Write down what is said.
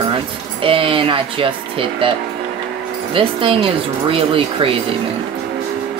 And I just hit that. This thing is really crazy, man.